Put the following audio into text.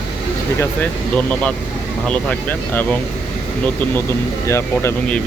ঠিক আছে, ধন্যবাদ, ভালো থাকবেন এবং নতুন নতুন এয়ারপোর্ট এবং।